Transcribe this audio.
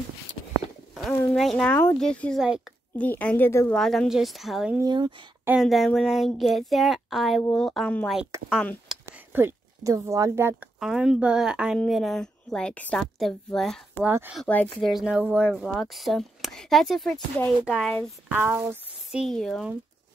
Right now, this is like the end of the vlog. I'm just telling you. And then when I get there, I will put the vlog back on, but I'm gonna like stop the vlog, like there's no more vlog. So that's it for today, you guys. I'll see you.